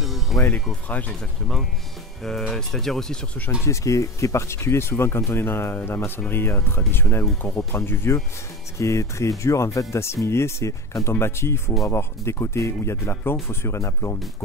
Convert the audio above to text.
Ouais, les coffrages, exactement. C'est-à-dire aussi sur ce chantier, ce qui est particulier souvent quand on est dans la maçonnerie traditionnelle ou qu'on reprend du vieux, ce qui est très dur en fait d'assimiler, c'est quand on bâtit, il faut avoir des côtés où il y a de l'aplomb, il faut suivre un aplomb.